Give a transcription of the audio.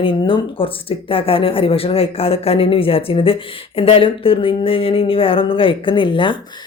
ഇന്നും കുറച്ച് സ്ട്രിക്റ്റ് ആക്കാൻ, അരിഭക്ഷണം കഴിക്കാതെക്കാൻ തന്നെ വിചാരിച്ചിരുന്നത്. എന്തായാലും തീർന്നു. ഇന്ന് ഞാൻ ഇനി വേറെ ഒന്നും കഴിക്കുന്നില്ല.